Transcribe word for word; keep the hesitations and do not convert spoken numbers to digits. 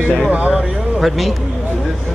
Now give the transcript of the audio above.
How are you? Pardon me?